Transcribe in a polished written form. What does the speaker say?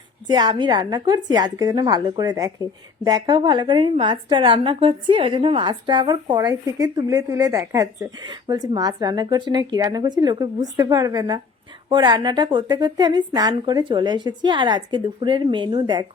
যে আমি রান্না করছি, আজকে যেন ভালো করে দেখে। দেখাও ভালো করে আমি মাছটা রান্না করছি, ওই জন্য মাছটা আবার কড়াই থেকে তুলে তুলে দেখাচ্ছে। বলছে মাছ রান্না করছি না কি রান্না করছি লোকে বুঝতে পারবে না। ও রান্নাটা করতে করতে আমি স্নান করে চলে এসেছি। আর আজকে দুপুরের মেনু দেখো।